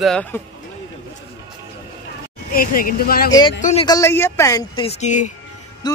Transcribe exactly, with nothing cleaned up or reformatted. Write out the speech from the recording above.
एक सेकंड दोबारा। एक तो निकल रही है पैंट इसकी।